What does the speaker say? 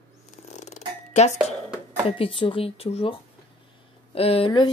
Casque, tapis de souris toujours. Le